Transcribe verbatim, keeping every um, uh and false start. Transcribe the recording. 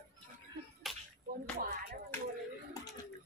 วนขวาแล้วมันวน